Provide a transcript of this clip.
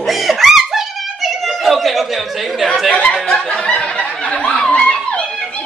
Okay, I'm taking it down, taking it down, taking it down.